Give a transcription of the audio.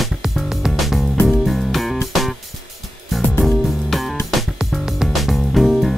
(no speech)